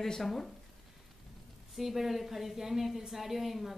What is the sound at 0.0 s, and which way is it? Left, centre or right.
Speech, centre.